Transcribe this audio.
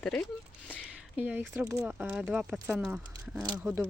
Деревні. Я їх зробила, два пацана годувала.